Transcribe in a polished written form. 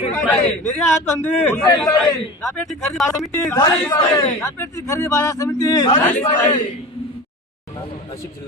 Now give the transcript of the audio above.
निर्यात बंदी. नाफेडची खरेदी बाजार समिती, नाफेडची खरेदी बाजार समिती. नाशिक जिल्हा.